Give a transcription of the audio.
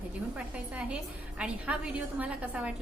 लिहून पाठवायचा आहे. आणि हा व्हिडिओ तुम्हाला कसा वाटला?